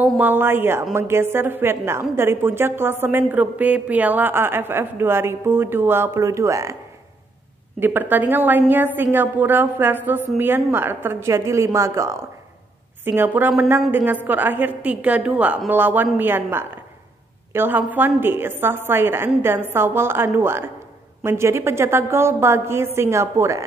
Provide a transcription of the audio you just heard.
Malaya menggeser Vietnam dari puncak klasemen Grup B Piala AFF 2022. Di pertandingan lainnya, Singapura versus Myanmar terjadi 5 gol. Singapura menang dengan skor akhir 3-2 melawan Myanmar. Ilham Fandi, Sah Sairan, dan Sawal Anwar menjadi pencetak gol bagi Singapura.